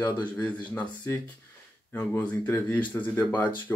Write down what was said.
Às vezes na SIC, em algumas entrevistas e debates que eu